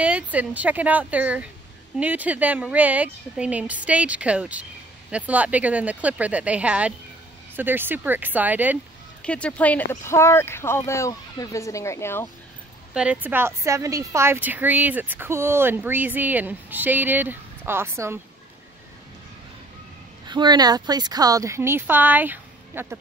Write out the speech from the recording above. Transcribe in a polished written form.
Kids and checking out their new to them rig that they named Stagecoach. That's a lot bigger than the Clipper that they had. So they're super excited. Kids are playing at the park, although they're visiting right now. But it's about 75 degrees. It's cool and breezy and shaded. It's awesome. We're in a place called Nephi at the